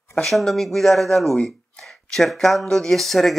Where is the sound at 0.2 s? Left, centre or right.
Centre.